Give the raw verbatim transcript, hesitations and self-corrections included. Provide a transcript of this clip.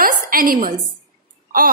Animals.